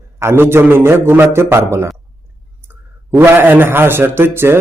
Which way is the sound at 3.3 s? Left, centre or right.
Right.